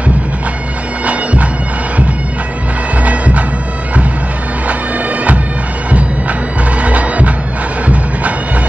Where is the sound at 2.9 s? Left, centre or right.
Right.